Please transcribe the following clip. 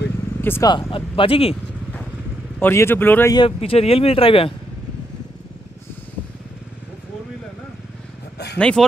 किसका? बाजी की। और ये जो बोलेरो है ये पीछे real wheel drive है? वो फोर व्हील है ना? नहीं, फोर।